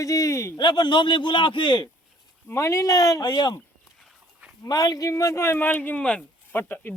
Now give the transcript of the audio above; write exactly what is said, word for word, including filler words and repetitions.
એટલે પણ નોમ લઈ બોલાવ કે. મણીલાલ. હા, એમ. માલ કિંમત હોય, માલ કિંમત. પણ.